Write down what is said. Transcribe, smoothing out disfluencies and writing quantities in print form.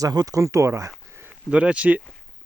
Заготконтора. До речі,